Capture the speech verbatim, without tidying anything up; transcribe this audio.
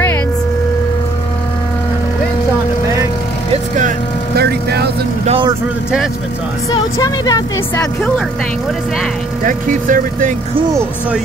Reds. And the winch on the back, it's got thirty thousand dollars worth of attachments on it. So tell me about this uh, cooler thing. What is that? That keeps everything cool so you